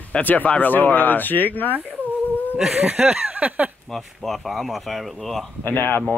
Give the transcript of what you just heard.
That's your favourite lure, eh? Chick, mate. By far my favourite lure. And now more.